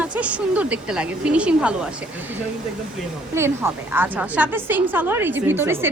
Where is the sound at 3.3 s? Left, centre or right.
Centre.